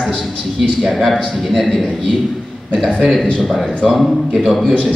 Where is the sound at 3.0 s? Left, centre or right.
Centre.